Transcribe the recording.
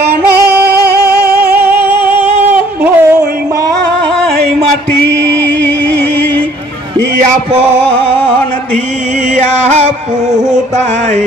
जनम भुइँ माई माटी, आपन धिया पुताई।